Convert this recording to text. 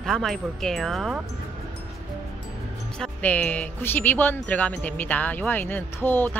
다음 아이 볼게요. 네, 92번 들어가면 됩니다. 이 아이는 토.